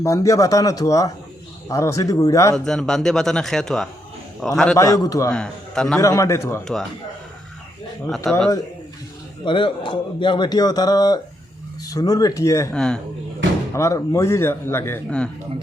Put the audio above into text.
বান্দিয়া বাতানো থুয়া, আর রসিদি গুইড়া। ও, যেন বান্দিয়া বাতানো খে থুয়া। ও, আমার কারে থুয়া? ভাইওগু থুয়া। হ্যাঁ, তার নাম রহমান থুয়া। থুয়া। আর তার বাদে এক বেটিও তারা সুনুর বেটিয়ে। হ্যাঁ। আমার মইজি লাগে। হ্যাঁ।